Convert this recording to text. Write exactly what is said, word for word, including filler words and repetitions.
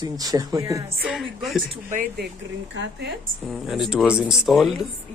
Yeah, so we got to buy the green carpet. Mm, and it was installed.